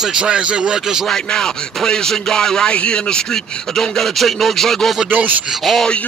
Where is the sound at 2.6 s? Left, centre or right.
Left.